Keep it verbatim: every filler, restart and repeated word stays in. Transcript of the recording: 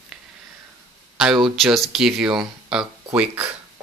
I will just give you a quick